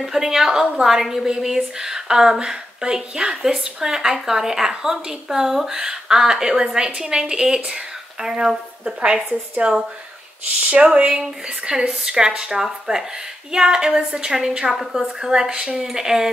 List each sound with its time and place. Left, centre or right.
0.0 s a woman's voice: centre
14.8 s a woman's voice: centre